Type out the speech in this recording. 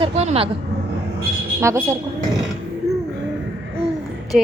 सरकवा ना मागं, मागं सरकवा.